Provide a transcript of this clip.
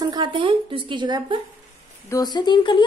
खाते हैं तो इसकी जगह पर 2 से 3 कलियां।